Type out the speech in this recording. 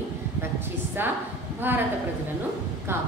రక్షిస్తా, భారత ప్రజలను.